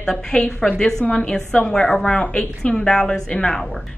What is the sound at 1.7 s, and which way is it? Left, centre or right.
Speech, centre.